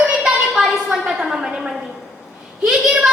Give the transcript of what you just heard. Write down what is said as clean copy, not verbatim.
ಕಟ್ಟುನಿಟ್ಟಾಗಿ ಪಾಲಿಸುವಂತ ತಮ್ಮ ಮನೆ ಮಂದಿ. ಹೀಗಿರುವ.